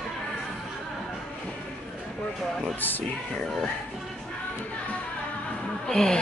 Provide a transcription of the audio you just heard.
Let's see here.